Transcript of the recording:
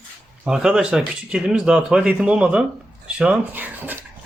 Arkadaşlar, küçük kedimiz daha tuvalet eğitimi olmadan şu an.